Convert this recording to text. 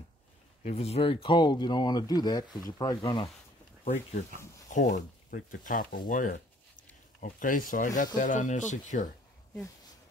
If it's very cold, you don't want to do that because you're probably going to break your cord, break the copper wire. Okay, so I got that on there secure. Yeah.